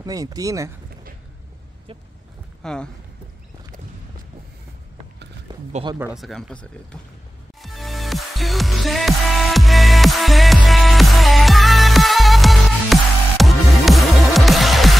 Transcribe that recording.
नहीं, तीन है। हाँ, बहुत बड़ा सा कैंपस है ये तो।